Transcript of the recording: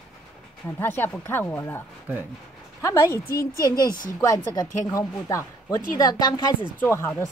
看他现在不看我了。对，他们已经渐渐习惯这个天空步道。我记得刚开始做好的。